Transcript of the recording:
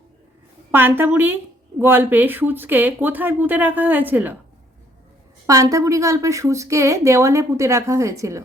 পান্তাবুড়ি গল্পে সূচকে কোথায় পুঁতে রাখা হয়েছিল? পান্তাবুড়ি গল্পে সূচকে দেওয়ালে পুঁতে রাখা হয়েছিল।